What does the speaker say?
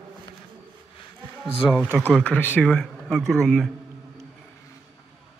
Зал такой красивый, огромный.